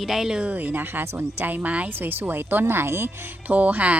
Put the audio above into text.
ได้เลยนะคะ สนใจไม้สวยๆ ต้นไหน โทรหา